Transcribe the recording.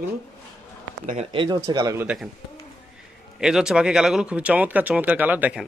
দেখেন, এই যে হচ্ছে কালারগুলো দেখেন, এই যে হচ্ছে বাকি কালারগুলো, খুবই চমৎকার চমৎকার কালার দেখেন।